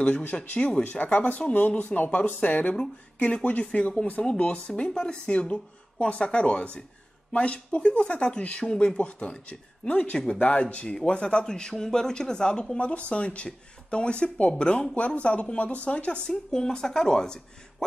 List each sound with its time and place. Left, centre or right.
0.6 s speech: left
0.8 s speech: left
3.3 s speech: left
12.7 s speech: left
16.3 s speech: centre